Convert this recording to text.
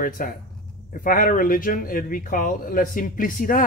Where it's at. If I had a religion, it'd be called La Simplicidad.